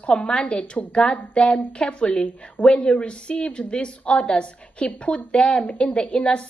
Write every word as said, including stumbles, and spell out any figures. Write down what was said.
Commanded to guard them carefully. When he received these orders, he put them in the inner.